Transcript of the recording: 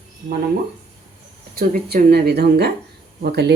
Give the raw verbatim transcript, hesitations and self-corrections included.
మనము చూపించున్న విధంగా ఒక.